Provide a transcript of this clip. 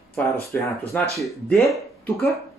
Това е разстоянието. Значи D тук.